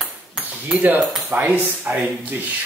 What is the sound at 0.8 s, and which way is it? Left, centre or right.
Cutlery, right.